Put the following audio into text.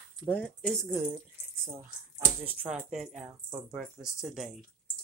But it's good. So I just tried that out for breakfast today.